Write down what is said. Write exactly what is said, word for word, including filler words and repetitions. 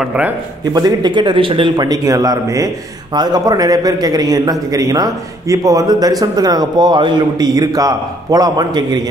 பண்ணுறேன். இப்போதைக்கு டிக்கெட்டை ரீஷெடியூல் பண்ணிக்கங்க எல்லாருமே. அதுக்கப்புறம் நிறைய பேர் கேட்குறீங்க, என்ன கேட்குறீங்கன்னா, இப்போ வந்து தரிசனத்துக்கு நாங்கள் போக அவைலபிலிட்டி இருக்கா, போகலாமான்னு கேட்குறீங்க.